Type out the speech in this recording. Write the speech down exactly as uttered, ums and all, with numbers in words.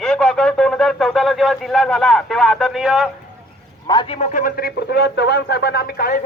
एक ऑगस्ट दोन हजार चौदाला जेव्हा जिल्हा झाला, तेव्हा आदरणीय माजी मुख्यमंत्री पृथ्वीराज चव्हाण साहेबांना आम्ही काळे.